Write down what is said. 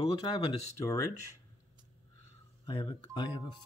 Google Drive under storage, I have a